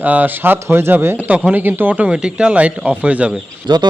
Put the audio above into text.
7 হয়ে যাবে তখনই কিন্তু অটোমেটিকটা লাইট অফ হয়ে যাবে। যত